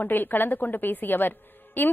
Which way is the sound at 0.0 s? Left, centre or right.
Left.